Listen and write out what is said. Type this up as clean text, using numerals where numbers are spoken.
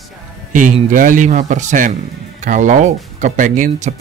hingga 5% kalau kepengen cepat.